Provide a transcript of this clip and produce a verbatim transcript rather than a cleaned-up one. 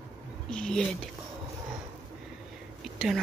ये देखो इतना।